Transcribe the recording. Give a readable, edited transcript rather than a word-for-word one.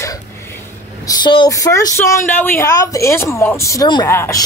So first song that we have is Monster Mash.